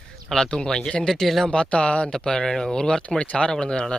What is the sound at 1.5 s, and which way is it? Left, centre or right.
Speech, left.